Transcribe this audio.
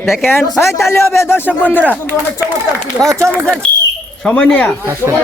দেখেন, এই তালি হবে দর্শক বন্ধুরা। চমৎকার। সময় নিয়ে।